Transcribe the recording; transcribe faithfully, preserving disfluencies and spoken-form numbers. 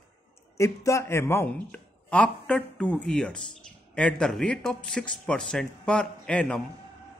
If the amount after two years at the rate of six percent per annum.